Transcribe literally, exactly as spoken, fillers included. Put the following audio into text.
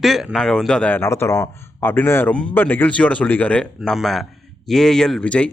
நாங்கள் வந்து அதை நடத்துகிறோம் அப்படின்னு ரொம்ப நெகிழ்ச்சியோடு சொல்லியிருக்காரு நம்ம ஏஎல் விஜய்.